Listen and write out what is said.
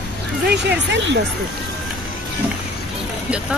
Zai share self bus tuh. Nggak tahu.